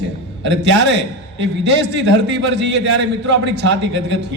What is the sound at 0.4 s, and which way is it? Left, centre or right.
A man's voice, right.